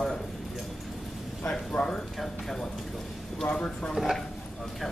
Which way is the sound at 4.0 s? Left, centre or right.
Right.